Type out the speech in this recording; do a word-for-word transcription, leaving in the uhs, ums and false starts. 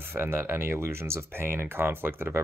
And that any illusions of pain and conflict that have ever